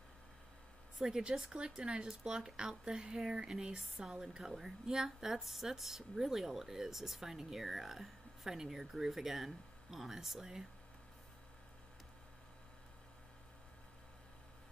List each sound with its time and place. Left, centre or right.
0.9 s speech: centre